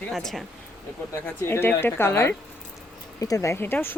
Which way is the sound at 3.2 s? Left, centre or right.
Left.